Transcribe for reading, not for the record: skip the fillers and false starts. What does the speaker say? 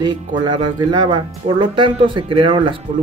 De coladas de lava. Por lo tanto, se crearon las columnas.